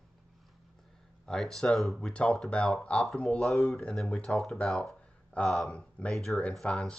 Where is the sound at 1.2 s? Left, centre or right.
Centre.